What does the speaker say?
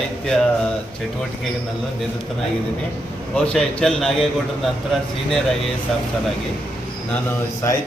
ಸಾಹಿತ್ಯ ಚಟುವಟಿಕೆನಲ್ಲೂ ನಿರತನಾಗಿದ್ದೀನಿ. ಬಹುಶಃ ಎಚ್.ಎಲ್. ನಾಗೇಗೌಡರ ನಂತರ senior IAS officer ಆಗಿ ನಾನು ಸಾಹಿತ್ಯ.